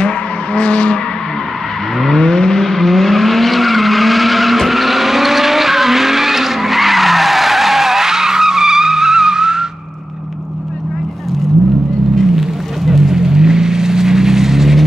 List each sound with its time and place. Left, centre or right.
0.6 s vehicle: left
2.0 s vehicle: centre
12.4 s vehicle: centre